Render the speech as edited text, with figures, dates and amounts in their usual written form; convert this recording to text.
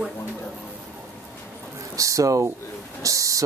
So.